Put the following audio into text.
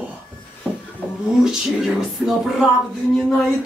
Мучаюсь, но правду не найду.